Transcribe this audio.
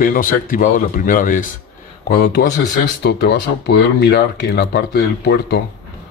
No se ha activado la primera vez. Cuando tú haces esto, te vas a poder mirar que en la parte del puerto.